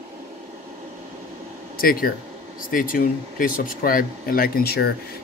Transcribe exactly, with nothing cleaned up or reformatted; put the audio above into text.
Take care. Stay tuned. Please subscribe and like and share.